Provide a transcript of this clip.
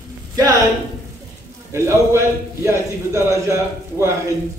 كان الأول يأتي بدرجة 1.